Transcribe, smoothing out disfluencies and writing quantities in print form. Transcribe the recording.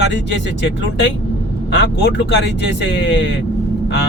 ఖరీదు చేసే చెట్లు ఉంటాయి, కోట్లు ఖరీదు చేసే.